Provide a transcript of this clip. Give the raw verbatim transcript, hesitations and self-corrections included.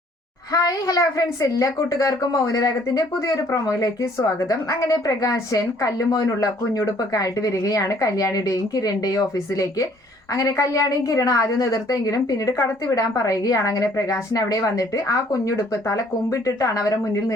Hi hello friends, എല്ലാ കൂട്ടുകാർക്കും മൗനരാഗത്തിന്റെ പുതിയൊരു പ്രൊമോയിലേക്ക് സ്വാഗതം. അങ്ങനെ പ്രകാശൻ കല്ലുമോനുള്ള കുഞ്ഞുടുപ്പൊക്കെ ആയിട്ട് വരികയാണ് കല്യാണിയുടെയും കിരണിന്റെയും ഓഫീസിലേക്ക്. അങ്ങനെ കല്യാണിയും കിരണും ആദ്യം എതിർത്തെങ്കിലും പിന്നീട് കടത്തിവിടാൻ പറയുകയാണ്. അങ്ങനെ പ്രകാശൻ അവിടെ വന്നിട്ട് ആ കുഞ്ഞുടുപ്പ് തല കുമ്പിട്ടിട്ടാണ് അവരെ മുന്നിൽ.